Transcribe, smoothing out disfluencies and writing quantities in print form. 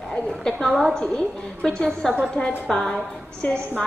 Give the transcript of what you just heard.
Technology, which is supported by CISMA.